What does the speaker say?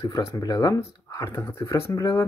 Цифрасын біле аламыз, артыңғы цифрасын біле аламыз.